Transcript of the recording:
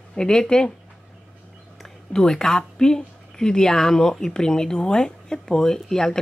Vedete? Due cappi, chiudiamo i primi due e poi gli altri.